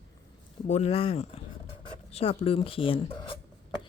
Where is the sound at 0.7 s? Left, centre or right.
Left.